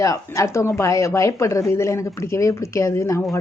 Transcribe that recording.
அடுத்தவங்க பயப்படுறது இதெல்லாம் எனக்கு பிடிக்கவே பிடிக்காது. நான்.